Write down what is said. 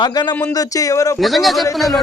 మాకన్నా ముందు వచ్చి ఎవరో నిజంగా చెప్తున్నాను.